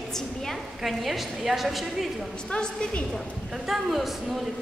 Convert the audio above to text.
Тебе? Конечно, я же все видел. Что же ты видел? Когда мы уснули,